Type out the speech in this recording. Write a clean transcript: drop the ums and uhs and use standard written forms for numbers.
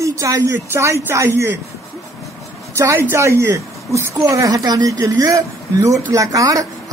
चाहिए, चाय चाहिए, चाय चाहिए, उसको अगर हटाने के लिए लोट लकार।